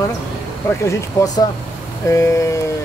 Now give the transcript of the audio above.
Para que a gente possa